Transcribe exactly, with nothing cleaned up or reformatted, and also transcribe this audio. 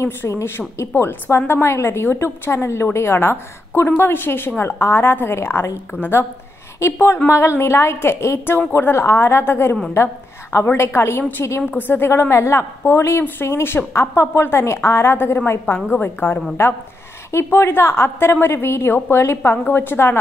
ശ്രീനിഷും ഇപ്പോൾ സ്വന്തമായുള്ള ഒരു യൂട്യൂബ് ചാനലിലൂടെയാണ് കുടുംബവിശേഷങ്ങൾ ആരാധകരെ അറിയിക്കുന്നത്. ഇപ്പോൾ മകൾ നിലായ്ക്ക് ഏറ്റവും കൂടുതൽ ആരാധകരുമുണ്ട്. അവളുടെ കളിയും ചിരിയും കുസൃതികളുമെല്ലാം പേളിയും ശ്രീനിഷും അപ്പപ്പോൾ തന്നെ ആരാധകരുമായി പങ്കുവയ്ക്കാറുമുണ്ട്. ഇപ്പോഴിതാ അത്തരമൊരു വീഡിയോ പേളി പങ്കുവച്ചതാണ്.